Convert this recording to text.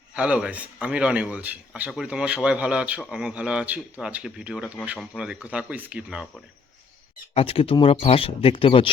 Hello guys, আমি রনি বলছি। আশা করি তোমরা সবাই ভালো আছো, আমিও ভালো আছি। তো আজকে ভিডিওটা তোমরা সম্পূর্ণ দেখতে থাকো, স্কিপ না করে। আজকে তোমরা ফার্স্ট দেখতে পাচ্ছ।